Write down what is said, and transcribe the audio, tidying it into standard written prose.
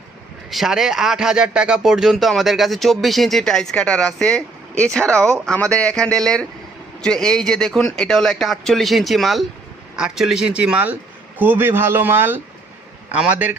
8,500 টাকা পর্যন্ত আমাদের কাছে 24 ইঞ্চি টাইলস কাটার আছে। এছাড়াও আমাদের এক হ্যান্ডেলের যে এই যে দেখুন, এটা হলো একটা 48 ইঞ্চি মাল, 48 ইঞ্চি মাল, খুবই ভালো মাল। আমাদের।